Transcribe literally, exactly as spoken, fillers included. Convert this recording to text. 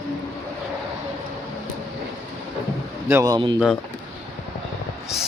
Devamında.